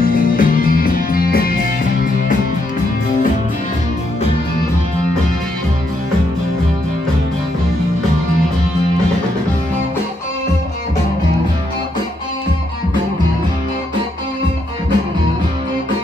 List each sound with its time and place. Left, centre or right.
0.0 s music: left